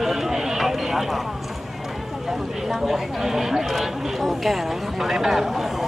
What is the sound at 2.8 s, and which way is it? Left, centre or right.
Speech, centre.